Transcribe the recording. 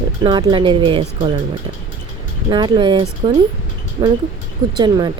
నాట్లు అనేది వేసుకోవాలన్నమాట. నాట్లు వేసుకొని మనకు కుచ్చు అనమాట.